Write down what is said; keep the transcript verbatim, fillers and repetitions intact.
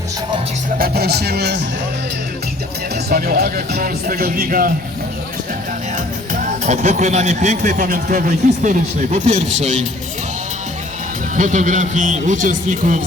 Poprosimy panią Agę Król z tygodnika o dokonanie pięknej pamiątkowej, historycznej, po pierwszej fotografii uczestników.